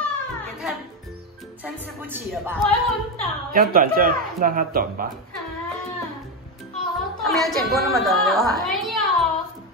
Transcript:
也太参差不齐了吧？我会昏倒。要短就让它短吧。啊，好短。他没有剪过那么短的刘海。没有。